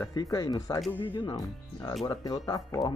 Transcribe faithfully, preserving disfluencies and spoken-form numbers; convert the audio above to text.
Fica aí, não sai do vídeo não. Agora tem outra forma.